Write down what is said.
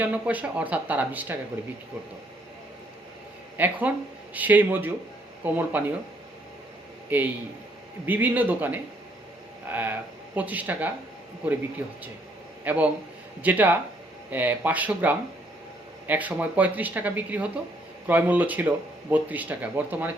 পয়সা, অর্থাৎ তারা 20 টাকা করে বিক্রি করত। এখন সেই মজু কোমল পানীয় এই বিভিন্ন দোকানে 25 টাকা করে বিক্রি হচ্ছে এবং যেটা 500 গ্রাম এক সময় 35 টাকা বিক্রি হতো, ক্রয়মূল্য ছিল 32 টাকা, বর্তমানে।